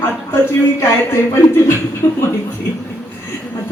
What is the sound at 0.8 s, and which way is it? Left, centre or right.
Speech, left.